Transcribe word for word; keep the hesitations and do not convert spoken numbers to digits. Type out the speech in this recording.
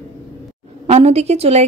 অন্যদিকে চুলায়।